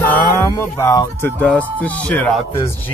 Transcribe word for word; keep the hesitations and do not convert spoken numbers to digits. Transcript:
I'm about to dust the shit out this G.